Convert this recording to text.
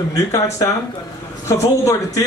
De menukaart staan. Gevolgd door de